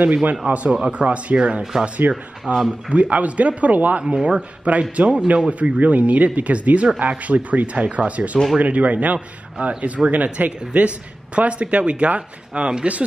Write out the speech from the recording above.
Then we went also across here and across here. I was gonna put a lot more, but I don't know if we really need it because these are actually pretty tight across here. So what we're gonna do right now is we're gonna take this plastic that we got. This was